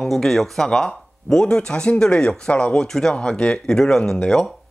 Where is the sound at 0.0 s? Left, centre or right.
Centre.